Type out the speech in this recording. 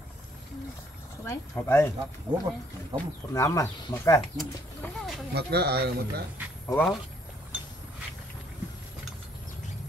Hộp ấy. Hộp ấy. Hộp nắm mà, mực cái. Mực đó, mực đó. Hộp đó.